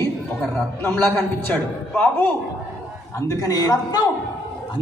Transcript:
ఒక రత్నంలా కనిపించాడు. బాబు, అందుకని రత్నం.